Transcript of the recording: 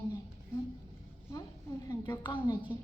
หันดูกล้องหน่อยสิ